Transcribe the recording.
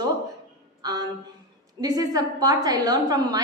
So this is the parts I learned from my